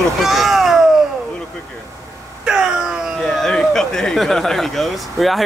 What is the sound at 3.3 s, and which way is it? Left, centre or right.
Speech, centre.